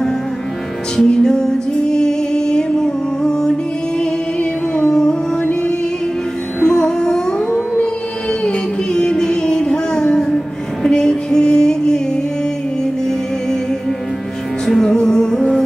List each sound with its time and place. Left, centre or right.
0.9 s music: centre
6.6 s music: centre
7.3 s music: left
14.7 s music: centre